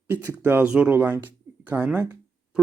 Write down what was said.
Bir tık daha zor olan kaynak.